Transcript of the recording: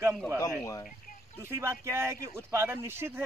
कम हुआ है। दूसरी बात क्या है कि उत्पादन निश्चित है।